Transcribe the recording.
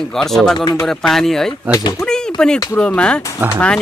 घर सफा गर्नु पर्यो पानी है, कुनै पनि कुरोमा पानी।